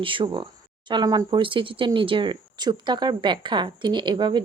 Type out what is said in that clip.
শুভ। চলমান পরিস্থিতিতে নিজের চুপ থাকার ব্যাখ্যা তিনি এভাবে।